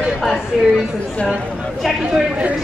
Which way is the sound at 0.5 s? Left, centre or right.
Centre.